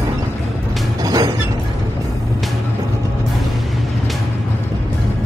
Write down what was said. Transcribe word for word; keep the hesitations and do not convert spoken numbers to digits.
(no speech)